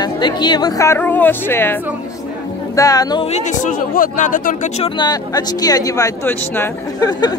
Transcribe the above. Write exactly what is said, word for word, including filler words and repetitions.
Такие вы хорошие. Да, ну видишь, уже вот надо только черные очки одевать точно.